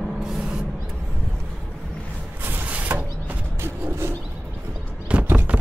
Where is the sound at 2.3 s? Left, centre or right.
Right.